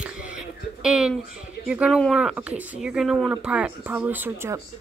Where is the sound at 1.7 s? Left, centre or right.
Centre.